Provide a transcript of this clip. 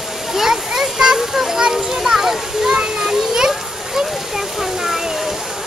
Jetzt ist das Orange da unten, Melanie. Jetzt springt der vielleicht.